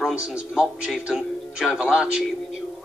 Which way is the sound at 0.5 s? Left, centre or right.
Centre.